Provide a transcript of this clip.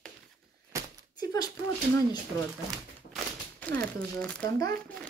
Типа шпроты, но не шпроты. Но это уже стандартник.